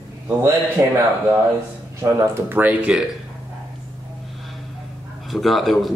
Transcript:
The lead came out, guys. Try not to break it. I forgot there was